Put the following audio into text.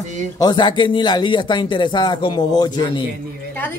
O sea que ni la Lidia está interesada como vos, Jenny.